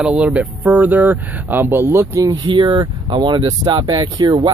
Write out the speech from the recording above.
A little bit further, but looking here, I wanted to stop back here.